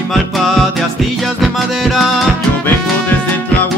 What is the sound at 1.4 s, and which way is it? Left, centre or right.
Music, centre.